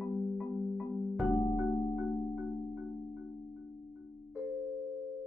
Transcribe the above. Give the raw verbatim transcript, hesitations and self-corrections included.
(no speech)